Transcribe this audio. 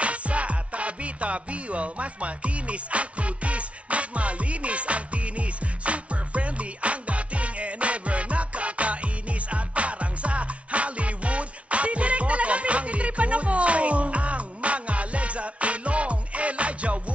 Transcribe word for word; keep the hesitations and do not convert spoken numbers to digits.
Sa tabi-tabi, well, mas makinis ang kutis, mas malinis ang tinis, super friendly ang dating and never nakakainis at parang sa Hollywood. Si Direk talaga bottom ang likod, pinagtitripan ako. Straight ang mga legs at ilong, Elijah Wood.